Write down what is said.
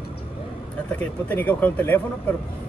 Hasta que después tenía que buscar un teléfono, pero.